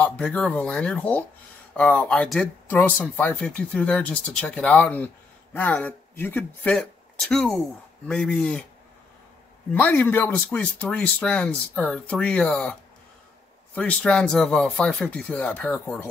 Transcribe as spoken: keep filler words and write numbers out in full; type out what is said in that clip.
Bigger of a lanyard hole. Uh, I did throw some five fifty through there just to check it out, and man, it, you could fit two, maybe, you might even be able to squeeze three strands or three, uh, three strands of uh, five fifty through that paracord hole.